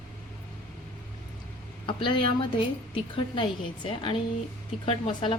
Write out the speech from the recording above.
आपल्याला यामध्ये तिखट नाही घ्यायचं आहे आणि तिखट मसाला.